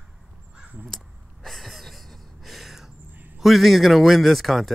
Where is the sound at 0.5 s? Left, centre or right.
Right.